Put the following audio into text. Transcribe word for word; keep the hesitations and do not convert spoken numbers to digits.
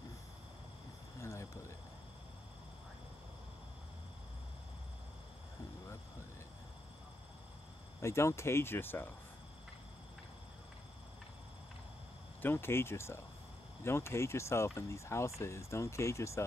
How do I put it? How do I put it? Like, don't cage yourself. Don't cage yourself. Don't cage yourself in these houses. Don't cage yourself.